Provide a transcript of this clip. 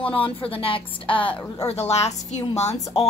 on for the next, or the last few months.